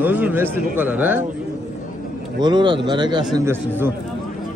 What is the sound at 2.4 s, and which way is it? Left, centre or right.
Speech, centre.